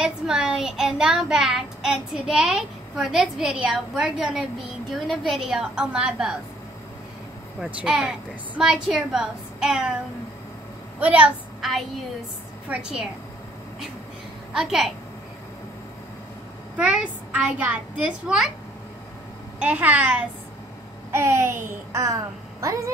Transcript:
It's Miley, and now I'm back, and today, for this video, we're gonna be doing a video on my bows. What's your practice? My cheer bows, and what else I use for cheer. Okay. First, I got this one. It has a, what is it?